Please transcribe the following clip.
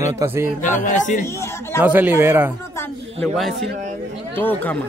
No está así. Ya le voy a decir. No se libera. Le voy a decir todo, cama.